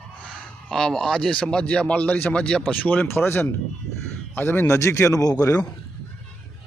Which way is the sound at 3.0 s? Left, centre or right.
Left.